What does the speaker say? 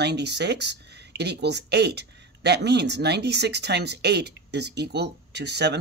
96? It equals 8. That means 96 times 8 is equal to